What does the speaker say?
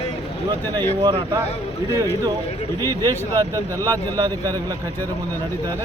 ಇವತ್ತಿನ ಈ ಹೋರಾಟ ಇದು ಇಡೀ ದೇಶದಾದ್ಯಂತ ಎಲ್ಲ ಜಿಲ್ಲಾಧಿಕಾರಿಗಳ ಕಚೇರಿ ಮುಂದೆ ನಡೀತಾ ಇದೆ.